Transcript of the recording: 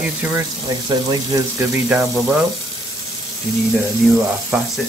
YouTubers, like I said, link is going to be down below. If you need a new faucet.